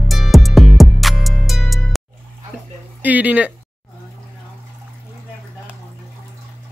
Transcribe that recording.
Eating it. We've never done one before.